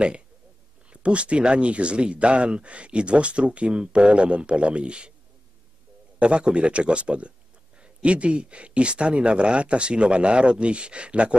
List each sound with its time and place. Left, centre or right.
1.0 s speech: right
6.1 s speech: right